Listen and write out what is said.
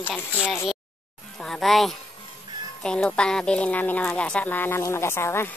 Dyan. Yeah. So, abay. Ito yung lupa na nabili namin na namin mag-asawa.